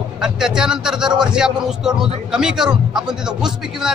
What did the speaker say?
आणि त्याच्यानंतर दरवर्षी आपण ऊसतोड मजूर कमी करून आपण तिथं ऊस पिकविणार.